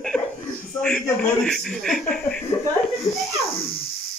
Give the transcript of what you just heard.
Sanki böyle.